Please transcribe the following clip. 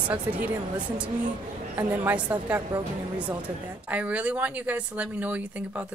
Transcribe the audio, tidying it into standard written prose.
Sucks that he didn't listen to me, and then my stuff got broken and result of that. I really want you guys to let me know what you think about this.